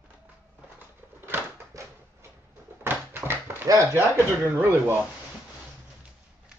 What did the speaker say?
Yeah, Jackets are doing really well.